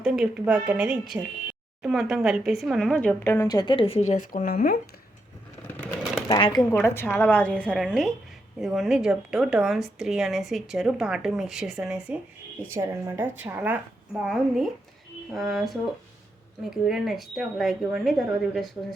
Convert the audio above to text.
మొత్తం gift bag అనేది ఇచ్చారు. మొత్తం కలిపేసి మనము జెప్టో నుంచి అయితే రిసీవ్ చేసుకున్నాము. ప్యాకింగ్ కూడా చాలా బాగా చేశారండి. ఇదిగోండి, జెప్టో టర్న్స్ 3 అనేసి ఇచ్చారు. పార్టీ మిక్చర్స్ అనేసి ఇచ్చారనమాట. చాలా బాగుంది. సో మీకు వీడియో నచ్చితే ఒక లైక్ ఇవ్వండి. తర్వాత వీడియోస్ కోసం.